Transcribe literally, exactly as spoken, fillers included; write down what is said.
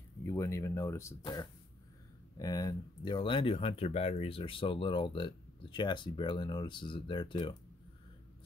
You wouldn't even notice it there. And the Orlandoo Hunter batteries are so little that the chassis barely notices it there too.